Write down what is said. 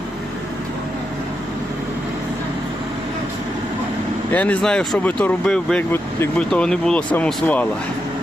Я не знаю, що би то робив би, якби того не було самосвала.